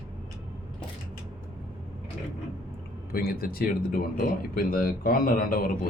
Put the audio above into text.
இப்போ இங்கே தைச்சி எடுத்துகிட்டு வந்துட்டோம். இப்போ இந்த கார்னர் ஆண்டா வரப்போகுது.